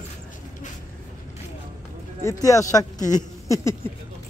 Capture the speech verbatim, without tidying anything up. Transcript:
ইতিহাস সাক্ষী।